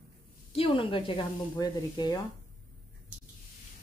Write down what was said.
끼우는 걸 제가 한번 보여드릴게요.